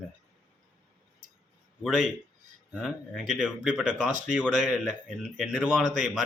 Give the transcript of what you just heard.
உடை என்கிட்ட எப்படிப்பட்ட காஸ்ட்லி உடை இல்லை. என் நிர்வாணத்தை.